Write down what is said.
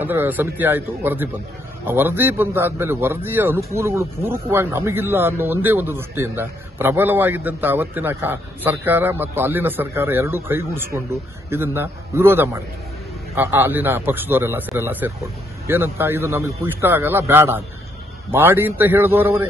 ಅಂದ್ರೆ ಸಮಿತಿ ಆಯಿತು, ವರದಿ ಬಂತು. ಆ ವರದಿ ಬಂದಾದ್ಮೇಲೆ ವರದಿಯ ಅನುಕೂಲಗಳು ಪೂರಕವಾಗಿ ನಮಗಿಲ್ಲ ಅನ್ನೋ ಒಂದೇ ಒಂದು ದೃಷ್ಟಿಯಿಂದ ಪ್ರಬಲವಾಗಿದ್ದಂಥ ಅವತ್ತಿನ ಸರ್ಕಾರ ಮತ್ತು ಅಲ್ಲಿನ ಸರ್ಕಾರ ಎರಡೂ ಕೈಗೂಡಿಸಿಕೊಂಡು ಇದನ್ನ ವಿರೋಧ ಮಾಡಿದ್ರು. ಅಲ್ಲಿನ ಪಕ್ಷದವರೆಲ್ಲ ಸೇರ್ಕೊಂಡು ಏನಂತ, ಇದು ನಮಗೆ ಇಷ್ಟ ಆಗಲ್ಲ, ಬೇಡ ಅಂತ ಮಾಡಿ ಅಂತ ಹೇಳಿದವರವರೇ.